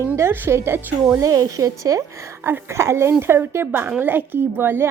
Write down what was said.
সেটা চলে এসেছে। আর ক্যালেন্ডারকে বাংলায় কি বলে?